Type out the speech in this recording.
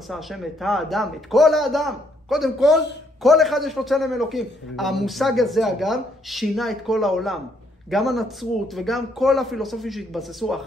עשה השם את האדם, את כל האדם. קודם כל, כל אחד יש לו צלם אלוקים. המושג הזה אגב שינה את כל העולם. גם הנצרות וגם כל הפילוסופים שהתבססו.